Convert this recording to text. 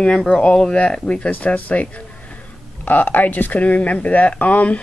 Remember all of that because that's like, I just couldn't remember that.